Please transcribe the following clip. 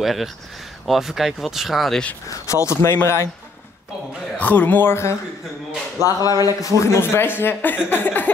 Erg. Oh, even kijken wat de schade is. Valt het mee, Marijn? Valt wel mee, ja. Goedemorgen. Goedemorgen. Lagen wij weer lekker vroeg in ons bedje.